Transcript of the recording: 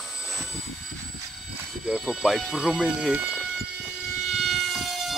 Wieder vorbeibrummen, hey.